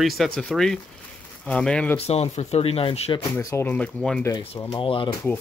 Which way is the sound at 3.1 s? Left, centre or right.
Left.